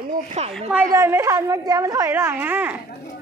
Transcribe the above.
รูปถ่าย ไม่เดินไม่ทันเมื่อกี้มันถอยหลังอ่ะ